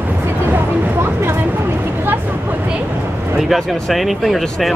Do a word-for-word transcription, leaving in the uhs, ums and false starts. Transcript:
C'était genre une pente, mais en même temps, on était grâce au côté. Are you guys gonna say anything or just stand?